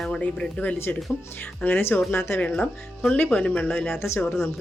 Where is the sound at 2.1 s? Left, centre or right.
Left.